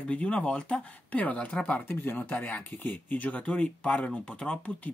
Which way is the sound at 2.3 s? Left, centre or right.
Left.